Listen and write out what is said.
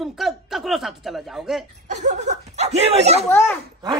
तुम ककरो साथ चला जाओगे? की बजे?